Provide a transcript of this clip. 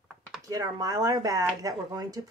Get our Mylar bag that we're going to